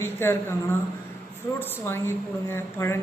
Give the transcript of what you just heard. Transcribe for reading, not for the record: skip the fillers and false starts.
வீக்காக இருக்காங்கன்னா ஃப்ரூட்ஸ் வாங்கி கொடுங்க, பழங்கள்.